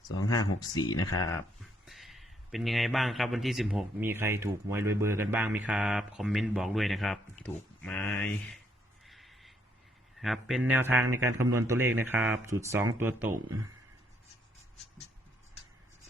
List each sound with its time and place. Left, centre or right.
0.3 s speech: left
0.7 s speech: centre
1.8 s a man's voice: centre
9.0 s a sound: centre
10.2 s a man's voice: centre